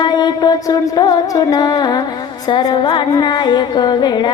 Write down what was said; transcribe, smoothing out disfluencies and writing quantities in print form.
बाई टोचून टोचून, सर्वांना एक वेळा.